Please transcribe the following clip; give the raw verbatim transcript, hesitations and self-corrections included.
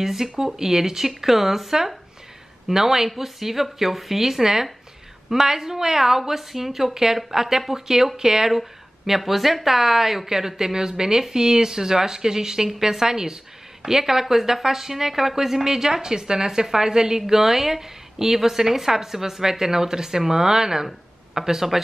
Físico e ele te cansa. Não é impossível, porque eu fiz, né? Mas não é algo assim que eu quero, até porque eu quero me aposentar, eu quero ter meus benefícios, eu acho que a gente tem que pensar nisso. E aquela coisa da faxina é aquela coisa imediatista, né? Você faz ali, ganha, e você nem sabe se você vai ter na outra semana. A pessoa pode